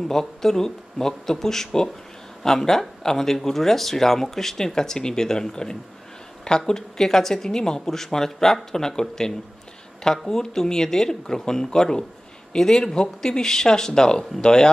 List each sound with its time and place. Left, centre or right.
0.1 s speech: centre